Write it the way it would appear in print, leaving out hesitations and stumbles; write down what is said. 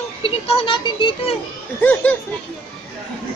Pinuntahan natin dito eh.